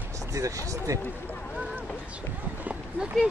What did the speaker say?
سدي داكشي، سدي.